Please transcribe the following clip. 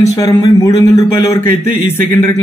నుంచి ప్రారంభమై 300 రూపాయల వరకు అయితే ఈ సెకండ్ రకం.